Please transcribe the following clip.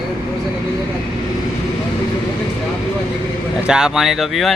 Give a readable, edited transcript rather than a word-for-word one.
ચા પાણી તો પીવા.